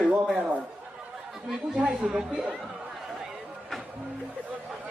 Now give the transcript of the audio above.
หรือว่าไม่อร่อย มีผู้ชายสูตรนมเปรี้ยว